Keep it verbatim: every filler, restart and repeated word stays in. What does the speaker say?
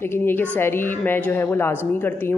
लेकिन ये कि सहरी मैं जो है वो लाजमी करती हूँ।